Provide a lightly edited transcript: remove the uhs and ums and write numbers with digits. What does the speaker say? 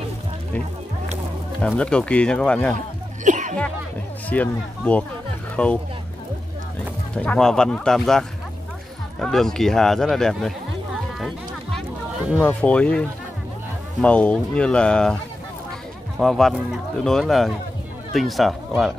Đấy. Làm rất cầu kỳ nha các bạn nha. Đấy, xiên, buộc, khâu. Đấy, thành hoa văn tam giác. Các đường kỳ hà rất là đẹp này. Đấy. Cũng phối màu cũng như là hoa văn tương đối là tinh xảo các bạn ạ.